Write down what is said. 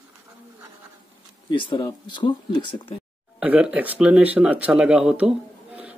इस तरह आप इसको लिख सकते हैं। अगर एक्सप्लेनेशन अच्छा लगा हो तो।